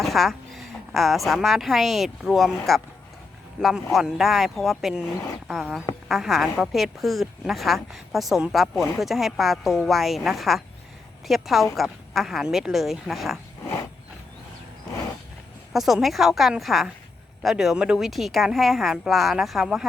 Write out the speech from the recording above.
นะคะ สามารถให้รวมกับ ลำอ่อนได้ เพราะว่าเป็น อาหารประเภทพืชนะคะ ผสมปลาป่นเพื่อจะให้ปลาโตไวนะคะ เทียบเท่ากับอาหารเม็ดเลยนะคะ ผสมให้เข้ากันค่ะ แล้วเดี๋ยวมาดูวิธีการให้อาหารปลานะคะว่า